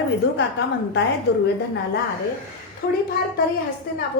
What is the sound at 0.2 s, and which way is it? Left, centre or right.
Speech, left.